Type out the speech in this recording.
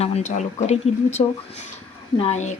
બનાવવાનું ચાલુ કરી દીધું છે. ના એક.